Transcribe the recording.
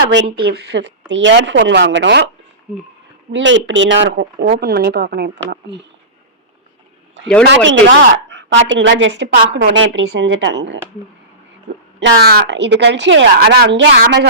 25th earphone வாங்கணும். உள்ள இப்படின்னா இருக்கும். ஓப்பன் பண்ணி பார்க்கணும் இப்போலாம். எவ்வளோ? பாத்தீங்களா? பாத்தீங்களா? ஜஸ்ட் பார்க்கணுன்னே இப்படி செஞ்சுட்டாங்க. நான் இது கழிச்சு, அதான் அங்கேயே அமேசான்.